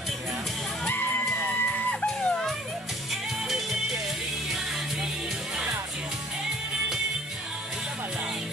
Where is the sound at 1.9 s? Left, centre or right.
Centre.